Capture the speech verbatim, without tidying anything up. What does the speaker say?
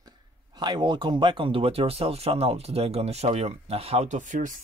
Hi, welcome back on Do It Yourself channel. Today I'm gonna show you how to first